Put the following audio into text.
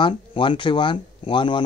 1 1 3 1 1 1।